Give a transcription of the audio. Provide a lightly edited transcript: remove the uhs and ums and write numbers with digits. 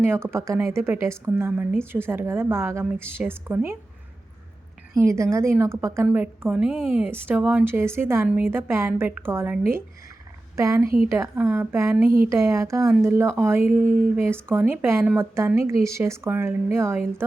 ఒక పక్కన అయితే పెట్టేసుకుందామండి. చూసారు కదా, బాగా మిక్స్ చేసుకొని ఈ విధంగా దీన్ని ఒక పక్కన పెట్టుకొని స్టవ్ ఆన్ చేసి దాని మీద ప్యాన్ పెట్టుకోవాలండి. ప్యాన్ని హీట్ అయ్యాక అందులో ఆయిల్ వేసుకొని ప్యాన్ మొత్తాన్ని గ్రీస్ చేసుకోవాలండి ఆయిల్తో.